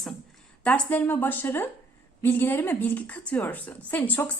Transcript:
Derslerime başarı, bilgilerime bilgi katıyorsun. Seni çok